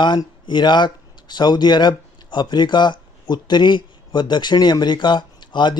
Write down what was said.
Iraq, Saudi अरब, Africa, उत्तरी व दक्षिणी अमेरिका आदि।